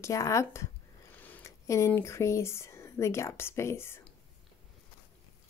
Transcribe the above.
Gap and increase the gap space.